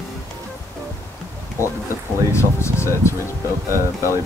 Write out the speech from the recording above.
What did the police officer say to his belly